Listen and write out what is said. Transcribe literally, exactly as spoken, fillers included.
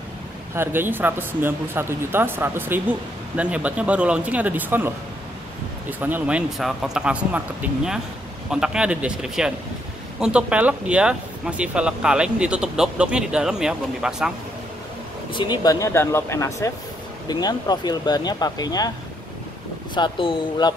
Harganya seratus sembilan puluh satu juta seratus ribu dan hebatnya baru launching ada diskon loh. Diskonnya lumayan, bisa kontak langsung marketingnya. Kontaknya ada di description. Untuk pelek dia masih velg kaleng, ditutup dop, dopnya di dalam ya, belum dipasang. Di sini bannya Dunlop Enasave dengan profil bannya pakainya seratus delapan.